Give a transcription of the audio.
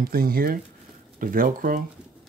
Thing here, the Velcro.